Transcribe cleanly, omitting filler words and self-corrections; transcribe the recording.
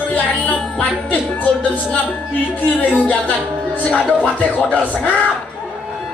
Riana Patih Kodel Sengap iki ring jagat. Sing ada Patih Kodel Sengap.